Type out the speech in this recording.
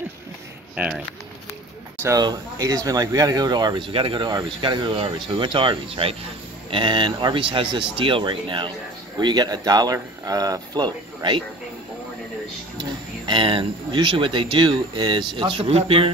All right. So AJ's been like, we got to go to Arby's, we got to go to Arby's, we got to go to Arby's. So we went to Arby's, right? And Arby's has this deal right now where you get a dollar float, right? And usually what they do is it's root beer.